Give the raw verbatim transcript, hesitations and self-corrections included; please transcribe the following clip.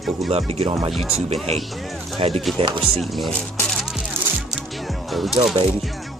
Who love to get on my YouTube and hate. Had to get that receipt, man. There we go, baby.